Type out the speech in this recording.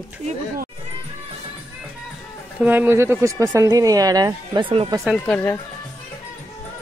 तो भाई मुझे तो कुछ पसंद ही नहीं आ रहा है, बस हम लोग पसंद कर रहे हैं।